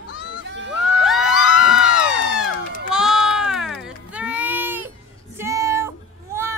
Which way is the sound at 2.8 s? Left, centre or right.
Centre.